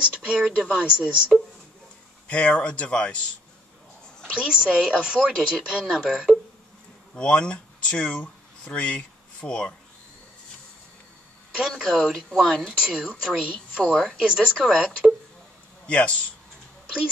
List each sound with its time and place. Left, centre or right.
0.0 s speech: centre
2.2 s speech: left
4.3 s speech: centre
7.2 s speech: centre
11.5 s speech: centre
12.1 s speech: centre
12.4 s speech: centre
14.6 s speech: centre
15.9 s speech: left